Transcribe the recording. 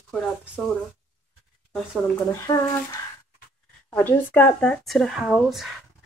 Poured out the soda. That's what I'm gonna have. I just got back to the house.